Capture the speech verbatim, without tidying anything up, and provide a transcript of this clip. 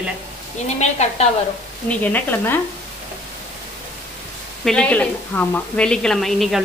இனிமேல் கரெக்டாக வரும். இன்றைக்கி என்ன கிழமை? வெள்ளிக்கிழமை. ஆமாம், வெள்ளிக்கிழமை. இன்றைக்கி.